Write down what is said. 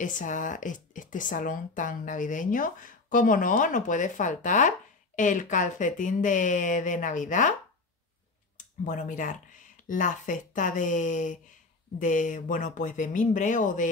este salón tan navideño. Como no, no puede faltar el calcetín de Navidad. Bueno, mirar, la cesta de, bueno, pues de mimbre o de